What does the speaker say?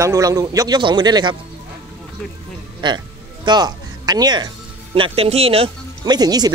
ลองดูยกสองมือได้เลยครับ ก็อันเนี้ยหนักเต็มที่เนอะไม่ถึง20